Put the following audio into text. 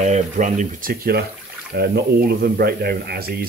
brand in particular. Not all of them break down as is.